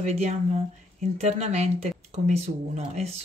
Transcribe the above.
Vediamo internamente come sono e.